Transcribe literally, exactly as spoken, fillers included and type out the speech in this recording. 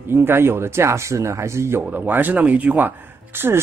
应该有的架势呢还是有的。我还是那么一句话，至。